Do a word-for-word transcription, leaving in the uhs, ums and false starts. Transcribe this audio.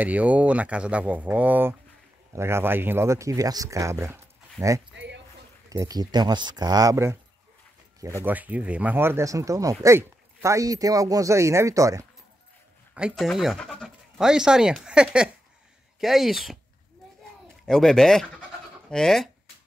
Interior, na casa da vovó. Ela já vai vir logo aqui ver as cabras, né? Que aqui tem umas cabras que ela gosta de ver. Mas uma hora dessa não tem não. Ei, tá aí, tem algumas aí, né, Vitória? Aí tem, ó. Aí, Sarinha. Que é isso? É o bebê? É?